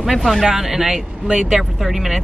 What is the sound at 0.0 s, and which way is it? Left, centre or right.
Speech, centre.